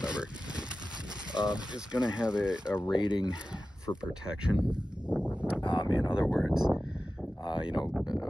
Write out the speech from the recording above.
Whatever, is going to have a rating for protection. In other words, you know,